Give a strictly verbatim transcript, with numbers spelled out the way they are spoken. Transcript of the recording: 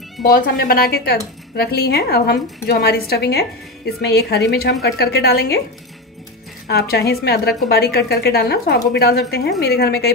Balls हमने बना के कर रख ली हैं। अब हम जो हमारी स्टफिंग है इसमें एक हरी मिर्च हम कट करके डालेंगे। आप चाहें इसमें अदरक को बारीक कट करके डालना तो आप वो भी डाल सकते हैं। मेरे घर में कई।